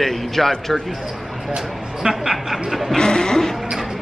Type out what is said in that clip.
You jive turkey.